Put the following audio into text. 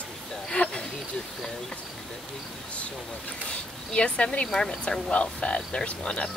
And he defends, and he eats so much. Yosemite marmots are well fed. There's one up